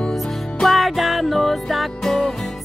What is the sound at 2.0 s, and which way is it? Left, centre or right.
Music, centre.